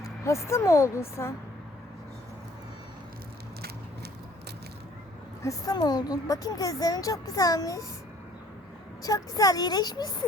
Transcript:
Hasta mı oldun sen? Hasta mı oldun? Bakayım, gözlerin çok güzelmiş. Çok güzel iyileşmişsin.